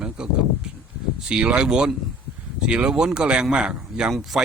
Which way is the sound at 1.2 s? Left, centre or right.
Centre.